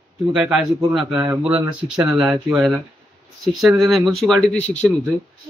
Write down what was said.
तुम्ही काय काळजी करू नका मुलांना शिक्षणाला किंवा याला. शिक्षणाचं नाही, म्युन्सिपाल्टीत शिक्षण होतं.